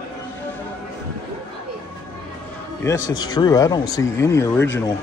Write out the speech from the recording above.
Yes, it's true. I don't see any original.